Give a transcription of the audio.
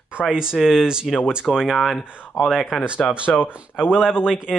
Prices, you know, what's going on, all that kind of stuff. So I will have a link